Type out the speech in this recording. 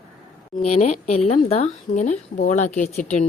ഇങ്ങനെ എല്ലാം ദാ ഇങ്ങനെ ബോളാക്കി വെച്ചിട്ടുണ്ട്.